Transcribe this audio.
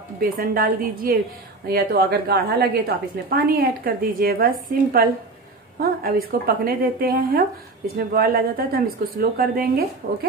बेसन डाल दीजिए, या तो अगर गाढ़ा लगे तो आप इसमें पानी ऐड कर दीजिए, बस सिंपल। हाँ, अब इसको पकने देते हैं हम। इसमें बॉयल आ जाता है तो हम इसको स्लो कर देंगे। ओके।